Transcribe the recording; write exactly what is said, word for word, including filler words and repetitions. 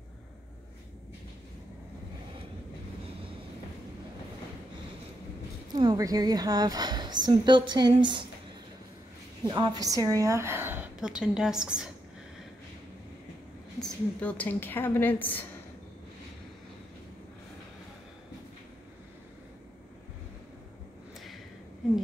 Over here you have some built-ins, an office area, built-in desks, and some built-in cabinets. And